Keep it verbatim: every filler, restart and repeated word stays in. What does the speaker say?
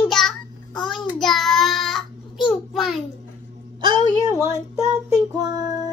The, on the pink one. Oh, you want the pink one.